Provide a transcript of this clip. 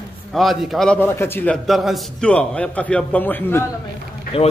هذيك على بركة الله، الدار غنسدوها، غيبقى فيها با محمد. لا لا ما يبقاش. ايوا.